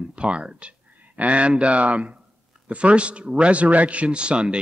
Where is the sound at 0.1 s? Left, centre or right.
Centre.